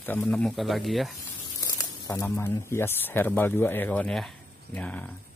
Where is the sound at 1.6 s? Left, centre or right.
Centre.